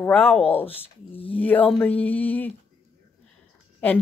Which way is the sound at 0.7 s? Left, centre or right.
Left.